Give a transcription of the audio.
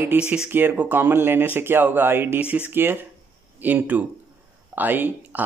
IDC square को common लेने से क्या होगा, IDC square into IRC।